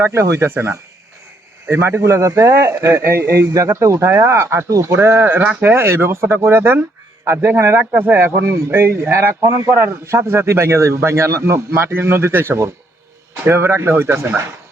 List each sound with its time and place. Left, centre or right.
0.0 s a man's voice: right
3.5 s a man's voice: right
9.0 s a man's voice: right